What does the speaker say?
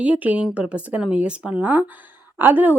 Cleaning பர்பஸ்க்கு நம்ம use பண்ணலாம். அதில்.